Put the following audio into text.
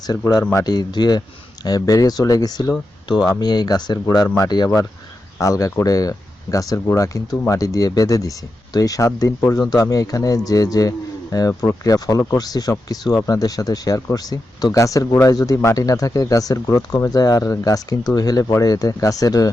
গাছের গোড়ার মাটি ধুয়ে বেরিয়ে চলে গেছিল। তো আমি এই গাছের গোড়ার মাটি আবার আলগা করে গাছের গোড়া কিন্তু মাটি দিয়ে বেঁধে দিছি। তো এই 7 দিন পর্যন্ত আমি এখানে যে যে প্রক্রিয়া ফলো করছি সব কিছু আপনাদের সাথে শেয়ার করছি। তো গাছের গোড়ায় যদি মাটি না থাকে গাছের গ্রোথ কমে যায় আর গাছ কিন্তু হেলে পড়ে, এতে গাছের।